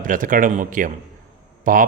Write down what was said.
బ్రతకడం ముఖ్యం.